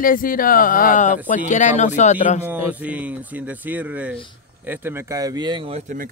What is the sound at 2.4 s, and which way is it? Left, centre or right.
Speech, centre.